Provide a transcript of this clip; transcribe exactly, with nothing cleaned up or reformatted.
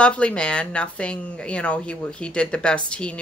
Lovely man, nothing, you know, he, he did the best he knew.